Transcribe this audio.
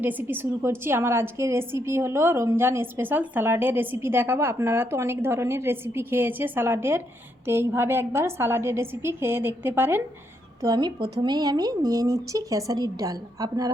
Recipe শুরু করছি। আমার আজকের রেসিপি হলো রমজান স্পেশাল স্যালাডের রেসিপি দেখাবো। আপনারা তো অনেক ধরনের রেসিপি খেয়েছে স্যালাডের, তো এইভাবে একবার স্যালাডের রেসিপি খেয়ে দেখতে পারেন। তো আমি প্রথমেই নিয়ে নিচ্ছি খেসারির ডাল। আপনারা